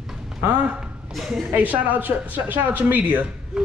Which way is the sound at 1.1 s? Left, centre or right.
Centre.